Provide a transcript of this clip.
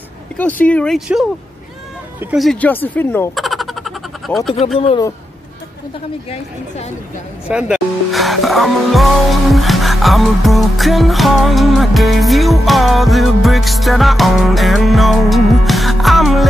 Ikaw si Rachel. Ikaw si Josephine, no? Autograph naman, no? Punta kami guys din sa ano guys. Saan? I'm alone, I'm a broken home. I gave you all the bricks that I own and know. I'm